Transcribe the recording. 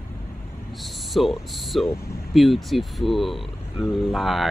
So, so beautiful life.